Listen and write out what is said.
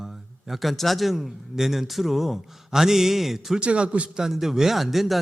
약간 짜증 내는 투로, 아니 둘째 갖고 싶다는데 왜 안 된다는